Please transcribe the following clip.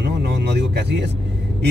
No digo que así es. Y